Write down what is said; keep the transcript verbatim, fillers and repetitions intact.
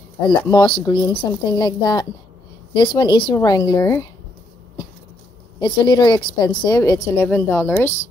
Moss green, something like that. This one is Wrangler. It's a little expensive. It's eleven dollars.